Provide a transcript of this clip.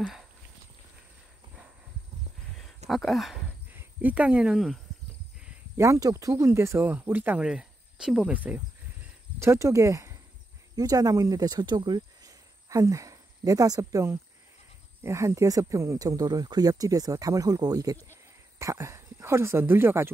아까 이 땅에는 양쪽 두 군데서 우리 땅을 침범했어요. 저쪽에 유자나무 있는데 저쪽을 한 네다섯 평, 한 대여섯 평 정도를 그 옆집에서 담을 헐고 이게 다 헐어서 늘려가지고.